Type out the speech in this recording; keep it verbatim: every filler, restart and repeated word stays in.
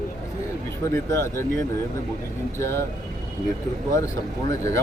असे विश्वनेता आदरणीय नरेंद्र मोदीजींच्या नेतृत्वावर संपूर्ण जगा.